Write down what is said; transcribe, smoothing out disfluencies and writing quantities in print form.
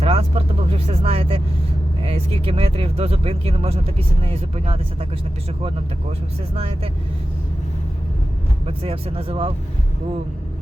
Транспорту, бо вже все знаєте. Скільки метрів до зупинки не можна та після неї зупинятися, також на пішохідному, також ви все знаєте. Бо це я все називав у